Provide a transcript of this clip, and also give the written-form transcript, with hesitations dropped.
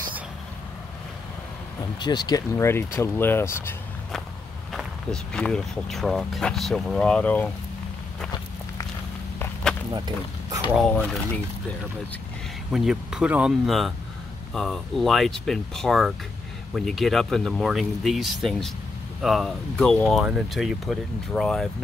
I'm just getting ready to list this beautiful truck, Silverado. I'm not going to crawl underneath there, but when you put on the lights in park, when you get up in the morning, these things go on until you put it in drive.